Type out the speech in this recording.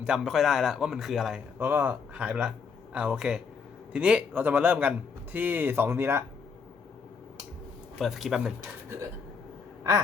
จำไม่ค่อยได้แล้วว่ามันคืออะไร แล้วก็หายไปแล้วโอเค ทีนี้เราจะมาเริ่มกันที่สองตรงนี้ละ เปิดสคริปต์แป๊บหนึ่ง